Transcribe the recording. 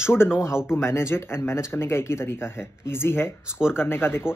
Should know how to manage it and manage करने का एक ही तरीका है, इजी है स्कोर करने का। देखो।